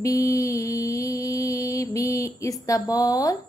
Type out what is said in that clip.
B, B is the ball.